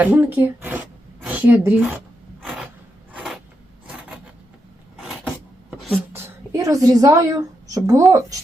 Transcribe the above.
Ринки щедрі. От. І розрізаю, щоб було.